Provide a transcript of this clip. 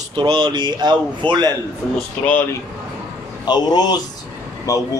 الأسترالي أو فلل في الأسترالي أو روز موجود.